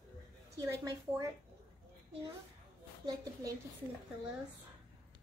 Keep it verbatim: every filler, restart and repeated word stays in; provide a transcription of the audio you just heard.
Do you like my fort? Yeah? You like the blankets and the pillows?